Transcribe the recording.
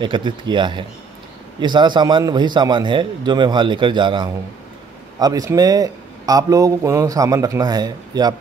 एकत्रित किया है। ये सारा सामान वही सामान है जो मैं वहाँ लेकर जा रहा हूँ। अब इसमें आप लोगों को कौन सा सामान रखना है या।